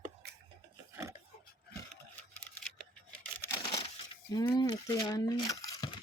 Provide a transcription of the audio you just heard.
Ito yung ano.